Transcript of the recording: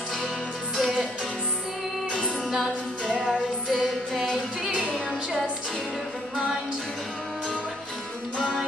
As it seems and unfair as it may be, I'm just here to remind you, remind.